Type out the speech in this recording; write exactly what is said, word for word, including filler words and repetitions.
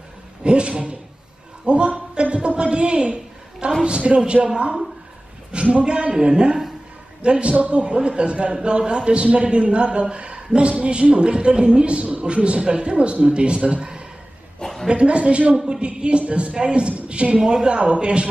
Viešpatie. O va, kad tu padėjai tam skriaudžiamam žmogeliui, ne? Gal jis alkoholikas, gal, gal gatvės mergina, gal mes nežinom, gal kalinys už nusikaltimus nuteistas. Bet mes nežinom kūdikystės, ką jis šeimoj gavo, kai aš.